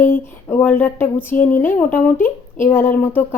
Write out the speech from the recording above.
এই ওয়াল র্যাকটা গুছিয়ে নিলেই মোটামুটি এবেলার মতো।